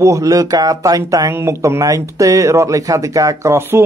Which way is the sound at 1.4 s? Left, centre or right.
Right.